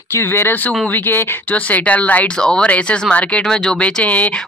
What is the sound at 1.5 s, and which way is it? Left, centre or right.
Speech, left.